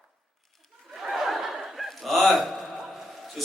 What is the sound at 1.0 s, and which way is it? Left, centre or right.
Snicker, centre.